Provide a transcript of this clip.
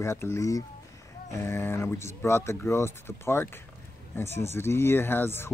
We had to leave, and we just brought the girls to the park. And since Rie has